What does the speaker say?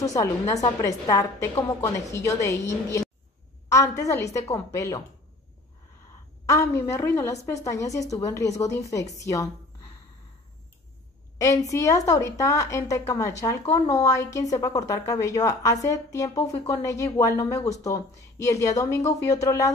Sus alumnas a prestarte como conejillo de India. Antes saliste con pelo. A mí me arruinó las pestañas y estuve en riesgo de infección. En sí, hasta ahorita en Tecamachalco no hay quien sepa cortar cabello. Hace tiempo fui con ella, igual no me gustó. Y el día domingo fui a otro lado.